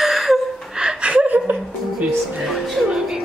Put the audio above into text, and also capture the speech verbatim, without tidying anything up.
Love you so much. I love you.